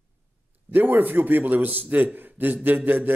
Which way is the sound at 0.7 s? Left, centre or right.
Right.